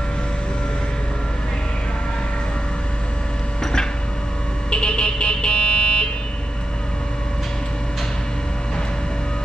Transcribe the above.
(no speech)